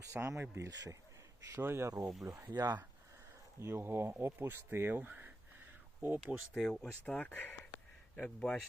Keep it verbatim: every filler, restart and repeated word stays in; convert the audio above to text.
Самий більший. Що я роблю? Я його опустив, опустив ось так, як бачите.